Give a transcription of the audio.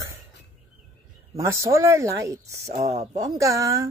Mga solar lights. Oh, bongga.